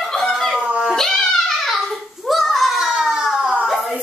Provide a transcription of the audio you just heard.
Yeah! Whoa!